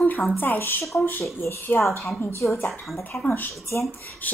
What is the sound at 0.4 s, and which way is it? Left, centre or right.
Speech, left.